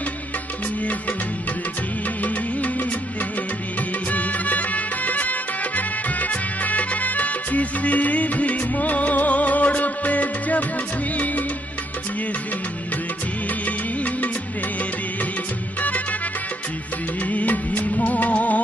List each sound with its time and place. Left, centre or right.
2.2 s music: left
4.1 s music: left
13.7 s music: left
15.8 s music: left
17.3 s music of bollywood: left